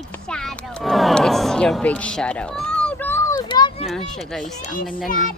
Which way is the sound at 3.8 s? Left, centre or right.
Centre.